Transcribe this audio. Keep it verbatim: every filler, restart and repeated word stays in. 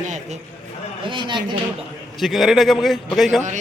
Chicken കറി ഉണ്ടാക്കാം നമുക്ക് ഇപ്പൊ കഴിക്കാം.